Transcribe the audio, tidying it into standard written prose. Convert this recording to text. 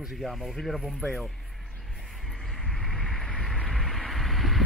Si chiama, lo figlio era Pompeo.